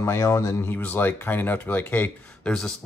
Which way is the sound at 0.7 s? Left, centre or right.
Left.